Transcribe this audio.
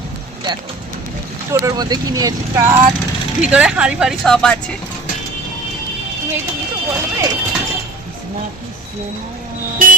দেখো টোটোর মধ্যে কি নিয়েছি, কাঠ, ভিতরে হাঁড়ি ফাড়ি সব আছে। তুমি একটু কিছু বলবে? কৃষ্ণ কৃষ্ণ।